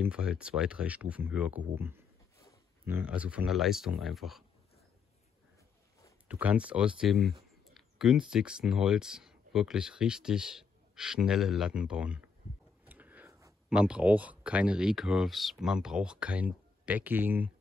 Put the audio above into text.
Fall 2, 3 Stufen höher gehoben. Ne? Also von der Leistung einfach. Du kannst aus dem günstigsten Holz wirklich richtig schnelle Latten bauen. Man braucht keine Recurves, man braucht kein Backing.